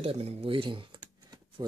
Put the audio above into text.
I've been waiting for